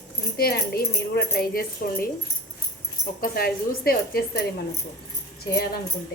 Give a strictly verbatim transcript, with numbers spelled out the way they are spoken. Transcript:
ఇంతేనండి, మీరు కూడా ట్రై చేసుకోండి. ఒక్కసారి చూస్తే వచ్చేస్తుంది మనకు చేయాలనుకుంటే.